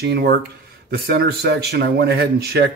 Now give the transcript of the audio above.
Work. The center section, I went ahead and checked.